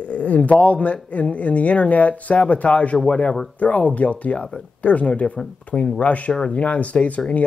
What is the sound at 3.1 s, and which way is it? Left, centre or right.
Speech, left.